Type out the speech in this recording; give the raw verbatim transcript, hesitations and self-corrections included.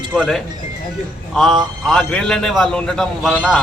ఉంచుకోలే. ఆ ఆ గ్రేడ్లోనే వాళ్ళు ఉండటం వలన.